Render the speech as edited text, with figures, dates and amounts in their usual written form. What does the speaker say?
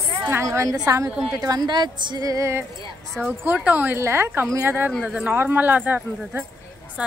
நாங்கள் வந்து சாமி கும்பிட்டுட்டு வந்தாச்சு. ஸோ கூட்டம் இல்லை, கம்மியாக தான் இருந்தது, நார்மலாக தான் இருந்தது. ஸோ.